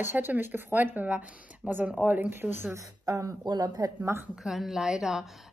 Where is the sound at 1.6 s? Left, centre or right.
Right.